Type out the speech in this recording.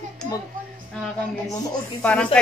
Nakakamiss. Parang.